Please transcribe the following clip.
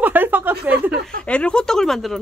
밟아갖고 애를 호떡을 만들어.